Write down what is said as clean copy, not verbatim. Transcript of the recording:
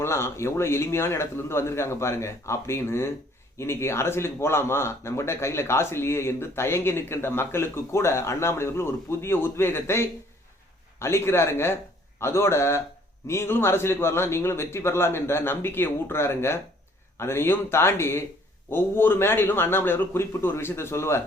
எவ்வளோ எளிமையான இடத்துல இருந்து வந்திருக்காங்க பாருங்க அப்படின்னு இன்னைக்கு அரசியலுக்கு போகலாமா, நம்மகிட்ட கையில் காசு இல்லையே என்று தயங்கி நிற்கின்ற மக்களுக்கு கூட அண்ணாமலை அவர்கள் ஒரு புதிய உத்வேகத்தை அளிக்கிறாருங்க. அதோட நீங்களும் அரசியலுக்கு வரலாம், நீங்களும் வெற்றி பெறலாம் என்ற நம்பிக்கையை ஊட்டுறாருங்க. அதனையும் தாண்டி ஒவ்வொரு மேடையிலும் அண்ணாமலை அவர்கள் குறிப்பிட்டு ஒரு விஷயத்தை சொல்லுவார்.